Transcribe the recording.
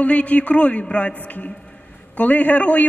Пролитій крові братській, коли герої.